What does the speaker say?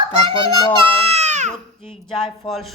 তারপর লং, জয়ত্রী, জায়ফল।